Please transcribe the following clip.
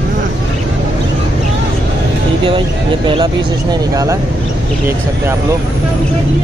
ठीक है भाई, ये पहला पीस इसने निकाला है, ये देख सकते हैं आप लोग।